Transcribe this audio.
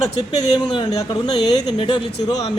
చెప్పేది ఏముందండి, అక్కడ ఉన్న ఏదైతే మెటీరియల్ ఇచ్చారో ఆ.